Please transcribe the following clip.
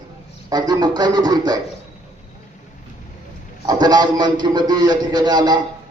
अगदी मुक्कामी फिरताय. आपण आज मानकीमध्ये या ठिकाणी आला.